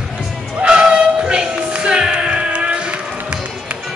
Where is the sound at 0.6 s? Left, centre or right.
Right.